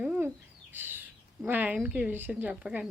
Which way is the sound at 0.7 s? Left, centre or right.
Right.